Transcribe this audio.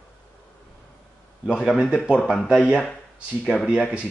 Lógicamente, por pantalla sí que habría que